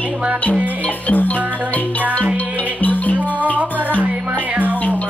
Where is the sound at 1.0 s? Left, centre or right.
Left.